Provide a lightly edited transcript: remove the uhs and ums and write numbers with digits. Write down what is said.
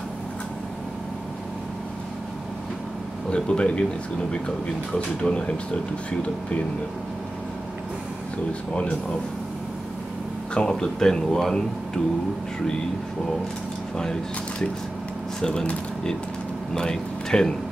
Okay, put back again. It's going to wake up again because we don't want the hamster to feel the pain. So it's on and off. Count up to 10. 1, 2, 3, 4, 5, 6, 7, 8, 9, 10.